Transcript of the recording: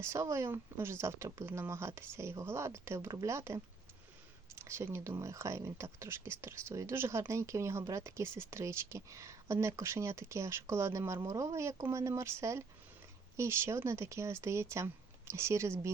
Совою. Уже завтра буду намагатися його гладити, обробляти. Сьогодні, думаю, хай він так трошки стресує. Дуже гарненькі у нього братики і сестрички. Одне кошеня таке шоколадне мармурове, як у мене Марсель. І ще одне таке, здається, сіре з білим.